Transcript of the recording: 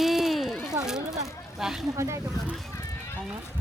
ฝั่งนู้นหรือเปล่า ไป เขาได้ตรงนั้น ทางนู้น